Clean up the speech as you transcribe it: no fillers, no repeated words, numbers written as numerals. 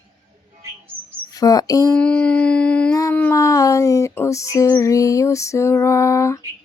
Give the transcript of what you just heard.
فإن مع العسر يسرا.